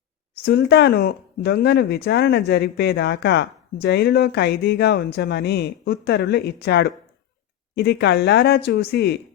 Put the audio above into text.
సుల్తాను దొంగను విచారణ జరిపేదాకా జైలులో ఖైదీగా ఉంచమని ఉత్తర్వులు ఇచ్చాడు. ఇది కళ్ళారా చూసి